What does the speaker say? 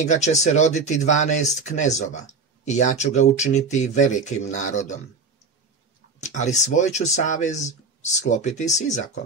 Njega će se roditi 12 knezova i ja ću ga učiniti velikim narodom. Ali svoj ću savez sklopiti s Izakom.